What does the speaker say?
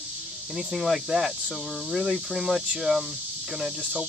anything like that. So we're really pretty much gonna just hope.